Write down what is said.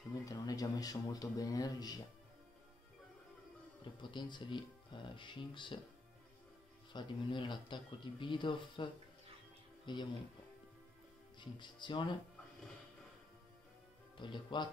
Ovviamente non è già messo molto bene energia. Prepotenza di Shinx fa diminuire l'attacco di Bidoof. Vediamo un po'. Shinx azione. Toglie 4.